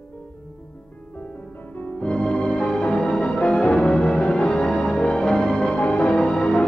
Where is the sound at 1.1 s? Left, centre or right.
Left; by 5.8 s centre.